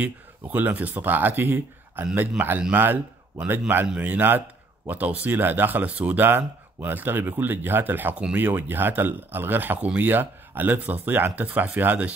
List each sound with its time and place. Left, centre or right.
0.0 s speech: right